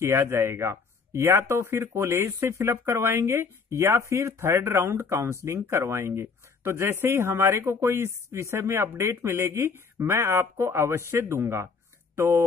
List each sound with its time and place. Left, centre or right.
0.0 s speech: right